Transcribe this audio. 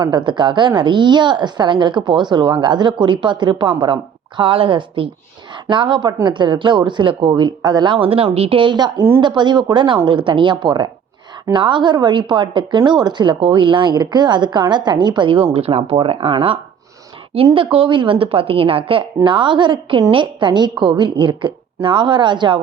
பண்ணுறதுக்காக நிறைய ஸ்தலங்களுக்கு போக சொல்லுவாங்க. அதில் குறிப்பாக திருப்பாம்புரம், காளஹஸ்தி, நாகப்பட்டினத்தில் இருக்கிற ஒரு சில கோவில், அதெல்லாம் வந்து நான் டீட்டெயில்டாக இந்த பதிவை கூட நான் உங்களுக்கு தனியாக போடுறேன். நாகர் வழிபாட்டுக்குன்னு ஒரு சில கோவில்லாம் இருக்குது, அதுக்கான தனி பதிவு உங்களுக்கு நான் போடுறேன். ஆனால் இந்த கோவில் வந்து பார்த்தீங்கன்னாக்க நாகருக்குன்னே தனி கோவில் இருக்குது. நாகராஜா.